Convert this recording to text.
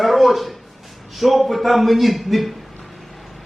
Короче, щоб ви там мені не.